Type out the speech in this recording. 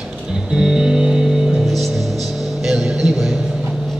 All these things. And anyway.